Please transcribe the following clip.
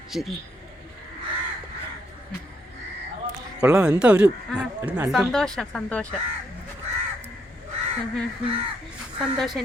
കൊള്ളാം. എന്താ ഒരു നല്ല സന്തോഷം, സന്തോഷം, സന്തോഷം.